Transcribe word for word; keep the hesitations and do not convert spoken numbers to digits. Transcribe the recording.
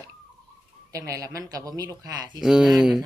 จังไดล่ะมันก็บ่มีลูกค้าที่สิมาน่ะ